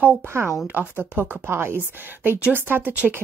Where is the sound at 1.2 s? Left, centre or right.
Right.